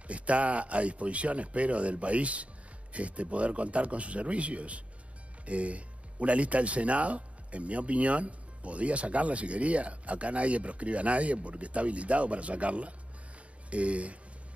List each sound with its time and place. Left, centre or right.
0.1 s speech: right